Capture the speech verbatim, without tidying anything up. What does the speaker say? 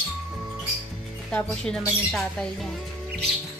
Tapos yun naman yung tatay niya.